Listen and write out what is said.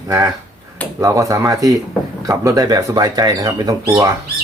นะ เราก็สามารถที่ขับรถได้แบบสบายใจนะครับ ไม่ต้องกลัว